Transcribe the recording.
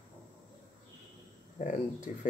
And if